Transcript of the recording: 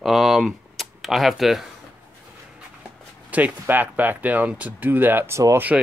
I have to take the back down to do that, so I'll show you.